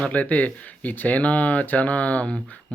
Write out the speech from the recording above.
ఈ చైనా చాలా.